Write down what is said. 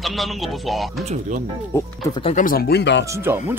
땀나는 거 보소. 문자 어디 갔노? 어? 또 깜깜해서 안 보인다. 진짜. 문자.